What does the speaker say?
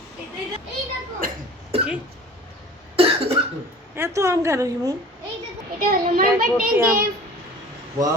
এই দেখো। কি এত আম কেন হিমু? এই দেখো, এটা হলো আমার বার্থডে গিফট।